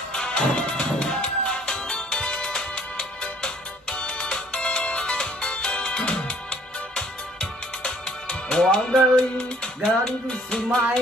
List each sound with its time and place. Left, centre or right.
0.1 s music: centre